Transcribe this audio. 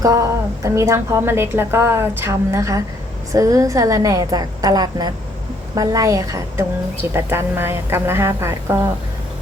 ก็จะมีทั้งเพาะเมล็ดแล้วก็ชำนะคะ ซื้อสะระแหน่จากตลาดนัด บ้านไร่อะค่ะ ตรงศรีประจันมากำละ5 บาทก็